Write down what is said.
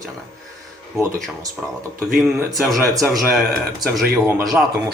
От у чому справа. Тобто він це вже його межа, тому.